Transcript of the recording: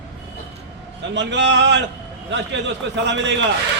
सन्मान गार्ड राष्ट्रीय ध्वज को सलामी देगा।